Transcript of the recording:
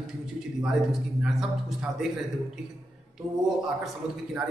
थी, ऊंची ऊंची दीवारें थी, उसकी मीनार सब कुछ था, देख रहे थे वो, ठीक है। तो वो आकर समुद्र के किनारे।